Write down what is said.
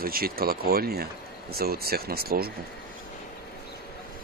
Звучит колокольня, зовут всех на службу.